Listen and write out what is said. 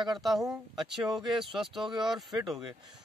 करता हूँ अच्छे होगे, स्वस्थ होगे और फिट होगे।